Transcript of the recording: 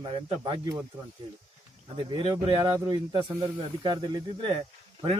ನಾವೆಂಥ ಭಾಗ್ಯವಂತರು ಅಂತೇಳಿ. ಅದೇ ಬೇರೆಯೊಬ್ಬರು ಯಾರಾದರೂ ಇಂಥ ಸಂದರ್ಭದ ಅಧಿಕಾರದಲ್ಲಿದ್ದಿದ್ರೆ ಪರಿಣಾಮ.